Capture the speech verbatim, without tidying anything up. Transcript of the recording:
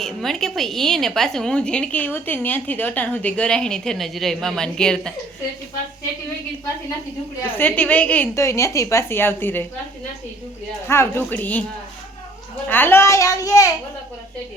મણ કે ભાઈ ઈ ને પાછી હું ઝીણકી હતી ને ત્યાંથી તો અટાણ સુધી ગરાહિણી થઈને જ રહી મામાને ઘેર તા. શેટી પાછી શેટી વહી ગઈ, પાછી નાથી ઢુકડી આવે. શેટી વહી ગઈ ને તોય ત્યાંથી પાછી આવતી રહી. પાછી નાથી ઢુકડી આવે. હાવ ઢુકડી ઈ. હા. હાલો આય આવીએ. બોલા.